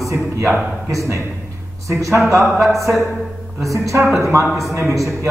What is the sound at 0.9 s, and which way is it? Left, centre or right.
A man's voice, right.